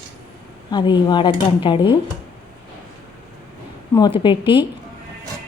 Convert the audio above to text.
అది వాడద్దు అంటాడు. మూత పెట్టి.